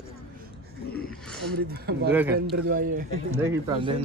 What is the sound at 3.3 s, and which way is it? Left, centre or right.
Speech, centre.